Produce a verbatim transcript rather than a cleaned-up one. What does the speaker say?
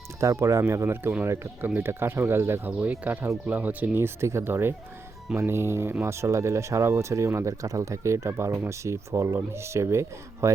তারপরে আমি আপনাদেরকে ওনার একটা দুইটা কাঁঠাল গাছ দেখাবো। এই কাঁঠালগুলা হচ্ছে নিচ থেকে ধরে, মানে মাশাআল্লাহ দিলে সারা বছরই ওনাদের কাঁঠাল থাকে। এটা বারো মাসি ফলন হিসেবে হয়।